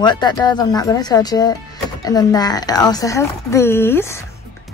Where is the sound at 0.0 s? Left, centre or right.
Centre.